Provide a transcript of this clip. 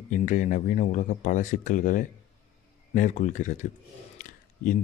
இன்றைய நவீன உலக பல சிக்கல்களை நேர்கொள்கிறது.